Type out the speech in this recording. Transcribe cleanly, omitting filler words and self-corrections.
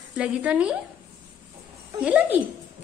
लगी तो नहीं? नहीं लगी?